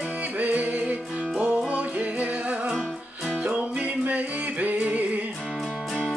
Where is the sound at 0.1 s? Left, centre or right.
Right.